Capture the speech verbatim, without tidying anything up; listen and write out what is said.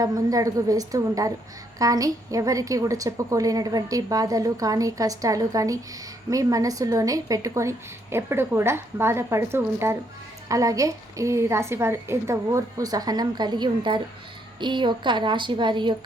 ముందడుగు వేస్తూ ఉంటారు. కానీ ఎవరికి కూడా చెప్పుకోలేనటువంటి బాధలు కానీ కష్టాలు కానీ మీ మనసులోనే పెట్టుకొని ఎప్పుడు కూడా బాధపడుతూ ఉంటారు. అలాగే ఈ రాశివారు ఎంత ఓర్పు సహనం కలిగి ఉంటారు. ఈ యొక్క రాశి వారి యొక్క.